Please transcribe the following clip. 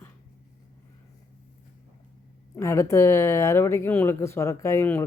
அடுத்த அறுவடைக்கு உங்களுக்கு சுரக்காயும் உங்களுக்கு.